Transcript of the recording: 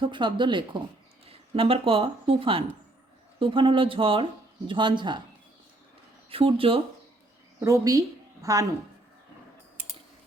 শব্দ লেখো। নাম্বার ক, তুফান। তুফান হলো ঝড়, ঝঞ্ঝা। সূর্য, রবি, ভানু।